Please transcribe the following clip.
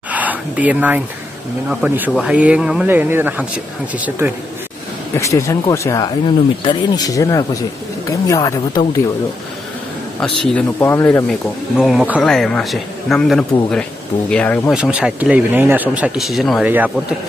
ꯗꯦ 9, ꯅꯨꯃꯤꯠ 9ꯅꯤ ꯁꯨꯕ꯫ ꯍꯌꯦꯡ ꯑꯃ ꯂꯩꯔꯅꯤꯗꯅ, ꯍꯪꯆꯤꯠ ꯆꯠꯇꯣꯏꯅꯤ꯫ ꯑꯦꯛꯁꯇꯦꯟꯁꯟ ꯀꯣꯔꯠꯁꯦ ꯑꯩꯅ ꯅꯨꯃꯤꯠ 7ꯅꯤ ꯁꯤꯖꯤꯟꯅꯔꯛꯄꯁꯦ ꯀꯩꯝ ꯌꯥꯗꯕ ꯇꯧꯗꯦꯕ꯫ ꯑꯗꯣ ꯑꯁꯤꯗ ꯅꯨꯄꯥ ꯑꯃ ꯂꯩꯔꯝꯃꯦꯀꯣ, ꯅꯣꯡꯃꯈꯛ ꯂꯥꯛꯑꯦ ꯃꯥꯁꯦ, ꯅꯝꯗꯅ ꯄꯨꯈ꯭ꯔꯦ꯫ ꯄꯨꯒꯦ ꯍꯥꯏꯔꯒ ꯃꯣꯏ ꯁꯣꯝ ꯁꯥꯏꯠꯀꯤ ꯂꯩꯕꯅꯦ, ꯑꯩꯅ ꯁꯣꯝ ꯁꯥꯏꯠꯀꯤ ꯁꯤꯖꯤꯟꯅꯧ ꯍꯥꯏꯔꯦ, ꯌꯥꯄꯣꯟꯇꯦ꯫